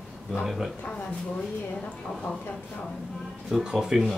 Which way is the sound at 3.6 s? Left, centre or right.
Centre.